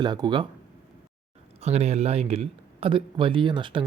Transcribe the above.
മനസ്സിലാക്കുക. അങ്ങനെയല്ല എങ്കിൽ അത് വലിയ നഷ്ടങ്ങൾ.